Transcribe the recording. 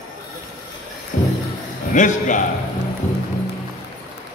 And this guy.